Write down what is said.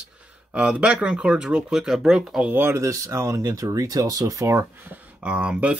The background cards, real quick. I broke a lot of this Allen and Ginter retail so far. Both